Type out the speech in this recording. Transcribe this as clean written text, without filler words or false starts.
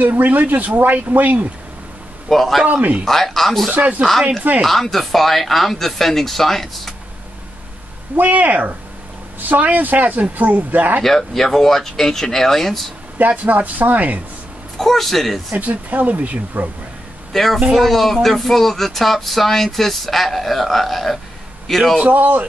A religious right-wing dummy who says the same thing. I'm defending science. Where? Science hasn't proved that. You ever watch Ancient Aliens? That's not science. Of course it is. It's a television program. They're full of the top scientists. You know, it's all.